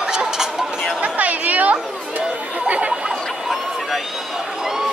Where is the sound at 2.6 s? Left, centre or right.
Right.